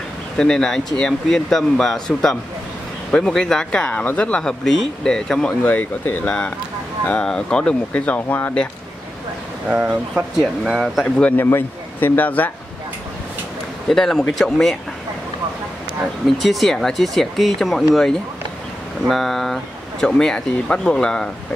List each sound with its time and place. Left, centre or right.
0.4 s speech: centre
5.6 s speech: centre
9.7 s speech: centre
11.1 s speech: left
13.8 s speech: centre
16.3 s speech: centre
19.0 s speech: centre